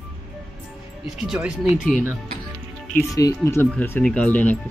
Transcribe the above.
इसकी चॉइस नहीं थी ना कि इसे मतलब घर से निकाल देना।